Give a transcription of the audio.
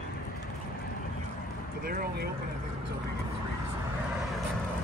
But they're only open, I think, until maybe 3.